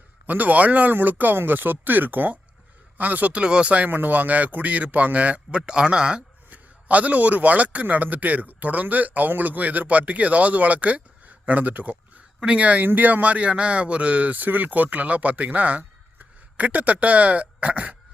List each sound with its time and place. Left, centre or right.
0.3 s a man's voice: right
3.3 s speech: right
3.8 s speech: right; by 6.2 s centre
6.5 s a man's voice: right